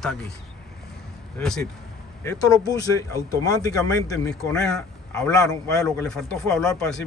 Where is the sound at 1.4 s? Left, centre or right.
Centre.